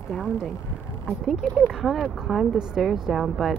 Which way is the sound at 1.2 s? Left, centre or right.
Centre.